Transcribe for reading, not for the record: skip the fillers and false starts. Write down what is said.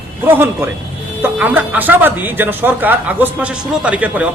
গ্রহণ করে। তো আমরা আশাবাদী যেন সরকার আগস্ট মাসের 16 তারিখের পরে।